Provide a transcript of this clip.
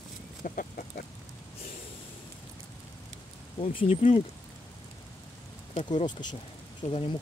Он вообще не привык к такой роскоши, что за ним.